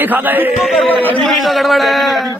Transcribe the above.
खा गए, तो गड़बड़ है।